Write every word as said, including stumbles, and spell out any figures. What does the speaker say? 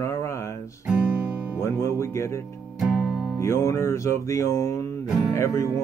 Our eyes. When will we get it? The owners of the owned and everyone.